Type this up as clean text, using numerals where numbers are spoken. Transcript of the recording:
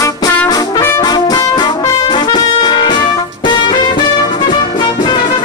(no speech)